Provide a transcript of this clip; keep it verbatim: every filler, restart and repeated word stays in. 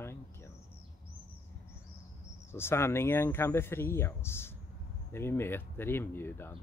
Tanken. Så sanningen kan befria oss när vi möter inbjudan.